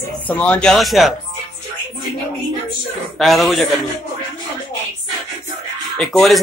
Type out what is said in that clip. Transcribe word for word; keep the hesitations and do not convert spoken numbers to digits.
समान चाहिदा शैल, पैसे दा कोई चक्कर नहीं। इक बारी।